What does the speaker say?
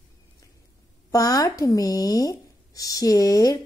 पाठ में शेर।